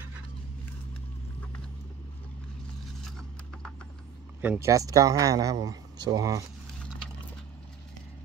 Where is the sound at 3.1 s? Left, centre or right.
Centre.